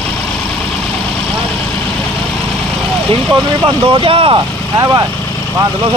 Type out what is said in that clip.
इनको भी बंद हो गया है भाई, बांध लो।